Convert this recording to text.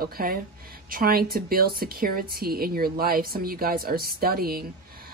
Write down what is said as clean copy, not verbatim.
Okay? Trying to build security in your life. Some of you guys are studying.